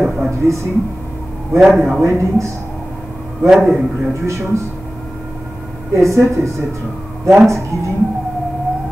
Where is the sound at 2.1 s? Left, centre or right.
Right.